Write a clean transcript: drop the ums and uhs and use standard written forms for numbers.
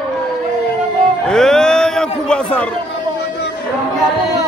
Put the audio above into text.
Yankuba Sarr.